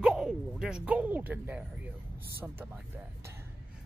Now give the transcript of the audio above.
Gold! There's gold in there, you know, something like that.